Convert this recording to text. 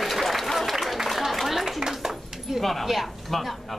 Why don't you just, Come on, Allie. Yeah. Come on, Allie.